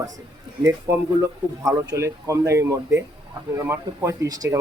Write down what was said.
আছে। নেট ফর্মগুলো খুব ভালো চলে কম দামের মধ্যে, আপনারা মাত্র 35 টাকা।